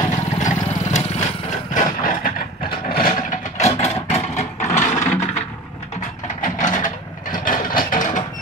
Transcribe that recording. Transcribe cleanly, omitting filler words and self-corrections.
(no speech)